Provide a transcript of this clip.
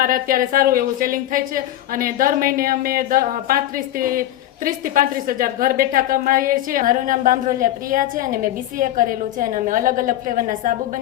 અત્યારે સારું એવું સેલિંગ થાય છે અને દર મહિને અમે 30થી 35 હજાર ઘર બેઠા કમાઈએ છીએ. મારું નામ બાંભરોલિયા પ્રિયા છે અને મેં બીસીએ કરેલું છે અને અમે અલગ અલગ ફ્લેવરના સાબુ.